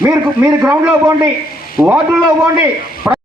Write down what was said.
మీరు గ్రౌండ్లో పోండి, వార్డుల్లో పోండి.